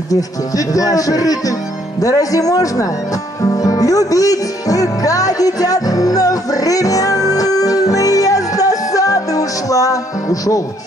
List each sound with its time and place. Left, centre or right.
0.1 s speech: left
3.4 s music: left